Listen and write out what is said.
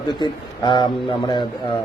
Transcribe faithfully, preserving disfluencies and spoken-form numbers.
জ্যোতির আম, মানে।